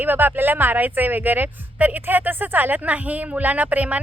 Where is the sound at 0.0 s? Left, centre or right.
Right.